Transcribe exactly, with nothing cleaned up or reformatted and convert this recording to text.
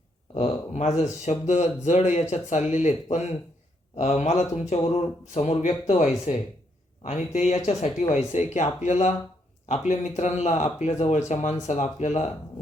माझं शब्द जड याच्यात चाललेले आहेत, पण मला तुमच्याबरोबर समोर व्यक्त व्हायचं आहे आणि ते याच्यासाठी व्हायचं आहे की आपल्याला, आपल्या मित्रांना, आपल्या जवळच्या माणसाला आपल्याला.